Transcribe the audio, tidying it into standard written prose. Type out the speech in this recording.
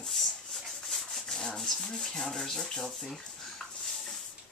And my counters are filthy.